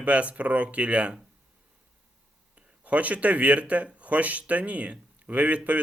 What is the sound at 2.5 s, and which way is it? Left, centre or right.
A man's voice, right.